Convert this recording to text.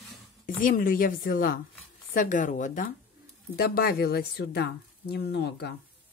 Землю я взяла с огорода, добавила сюда немного.